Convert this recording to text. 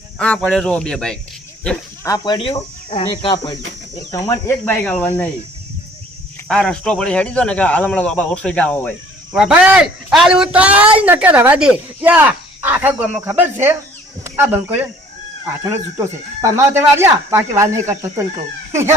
આ પડ્યો જો બે બાઈક, એક આ પડ્યો ને એક આ પડ્યો. એક તમને એક બાઈક હાલવાનું નહીં. આ રસ્તો પડે, હેડી દો ને કે હાલ હમણાં બાબા ઓછો જાવો હોય. વાહ ભાઈ, આલુ તાય નકર રવા દે. યા આખા ગામમાં ખબર છે આ બંકો છે, હાથનો જૂતો છે, પણ મારે તે વાર્યા બાકી વાત નહીં કરતો તને કહું.